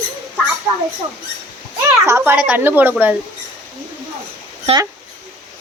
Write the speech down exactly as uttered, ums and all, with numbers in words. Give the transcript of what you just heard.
சாப்பாடை கண்ணு போடக்கூடாது. ஆ.